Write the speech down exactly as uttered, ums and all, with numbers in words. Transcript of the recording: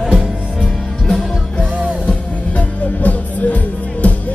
Nem adom fel, még nem robbanok szét.